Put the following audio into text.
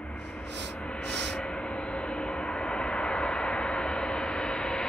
(no speech)